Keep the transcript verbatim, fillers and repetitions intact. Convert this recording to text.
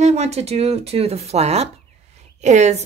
I want to do to the flap is